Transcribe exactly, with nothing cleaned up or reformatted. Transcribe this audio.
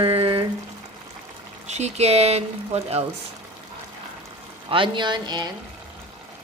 Chicken, what else? Onion and